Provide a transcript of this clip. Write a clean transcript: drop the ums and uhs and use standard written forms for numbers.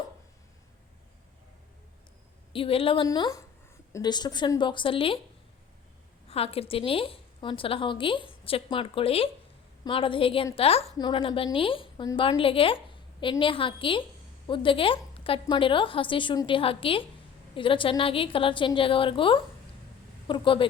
ಇವೆಲ್ಲವನ್ನು ಡಿಸ್ಕ್ರಿಪ್ಷನ್ ಬಾಕ್ಸಲ್ಲಿ ಹಾಕಿರ್ತೀನಿ, ಒಂದು ಸಲ ಹೋಗಿ ಚೆಕ್ ಮಾಡ್ಕೊಳ್ಳಿ. ಮಾಡೋದು ಹೇಗೆ ಅಂತ ನೋಡೋಣ ಬನ್ನಿ. ಒಂದು ಬಾಣಲೆಗೆ ಎಣ್ಣೆ ಹಾಕಿ ಉದ್ದಗೆ ಕಟ್ ಮಾಡಿರೋ ಹಸಿ ಶುಂಠಿ ಹಾಕಿ ಇದರ ಚೆನ್ನಾಗಿ ಕಲರ್ ಚೇಂಜ್ ಆಗೋವರೆಗೂ ಹುರ್ಕೋಬೇಕು.